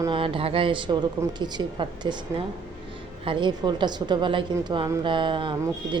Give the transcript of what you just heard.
ঢাকায় এসে ওরকম কিছুই পারতেছি না। আর এই ফুলটা ছোটোবেলায় কিন্তু আমরা মুখে দিলে।